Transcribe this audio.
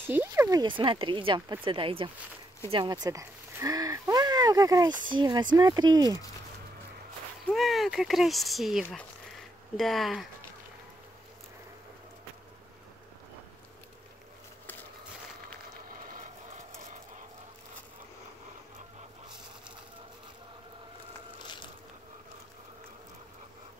Красивые, смотри, идем вот сюда, идем. Идем вот сюда. Вау, как красиво, смотри. Вау, как красиво. Да.